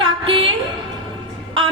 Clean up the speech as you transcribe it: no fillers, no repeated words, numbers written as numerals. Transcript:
কাকে?